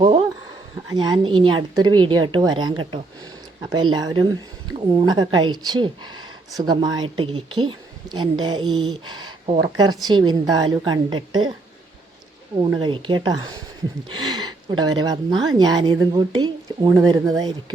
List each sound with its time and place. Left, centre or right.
0.9 s a woman's voice: centre
12.5 s a woman's voice: centre
14.2 s a sound: centre
15.0 s a woman's voice: centre